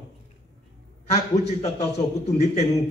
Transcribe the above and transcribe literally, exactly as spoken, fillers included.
Ha cú chỉ tao tao số cú tuần đi tê mu.